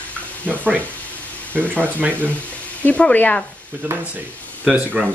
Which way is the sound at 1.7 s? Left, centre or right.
Right.